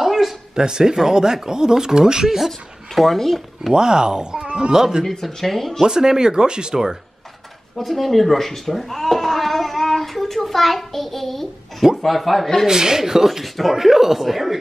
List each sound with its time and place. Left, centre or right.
0.0 s a sound: centre
0.6 s speech: right
3.2 s speech: centre
3.7 s speech: right
4.7 s speech: centre
5.2 s speech: centre
5.8 s speech: right
7.7 s a sound: centre
12.0 s speech: centre
12.6 s speech: right; by 14.6 s centre